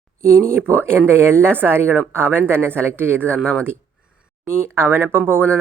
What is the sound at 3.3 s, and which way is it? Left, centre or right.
Speech, centre.